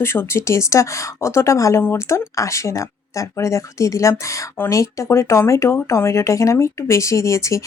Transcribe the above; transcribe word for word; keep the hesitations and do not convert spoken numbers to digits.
সবজির টেস্টটা অতটা ভালো মতন আসে না। তারপরে দেখো দিয়ে দিলাম অনেকটা করে টমেটো। টমেটোটা এখানে আমি একটু বেশি দিয়েছি।